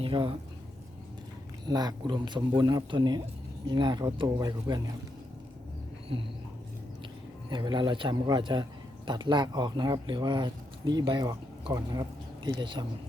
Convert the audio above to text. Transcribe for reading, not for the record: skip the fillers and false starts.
นี่ก็ รากอุดมสมบูรณ์นะครับต้นนี้มีหน้าเขาโตไวกว่าเพื่อนครับ เดี๋ยวเวลาเราชำก็อาจจะตัดรากออกนะครับ หรือว่ารีใบออกก่อนนะครับ ที่จะชำ